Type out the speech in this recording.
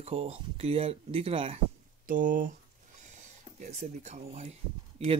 देखो क्लियर दिख रहा है, तो कैसे दिखाऊं भाई, ये।